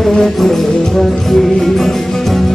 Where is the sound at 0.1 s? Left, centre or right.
Centre.